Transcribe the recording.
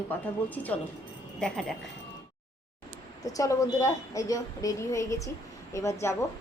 কথা বলছি, চলো দেখা যাক। তো চলো বন্ধুরা, এই যে রেডি হয়ে গেছি, এবার যাব।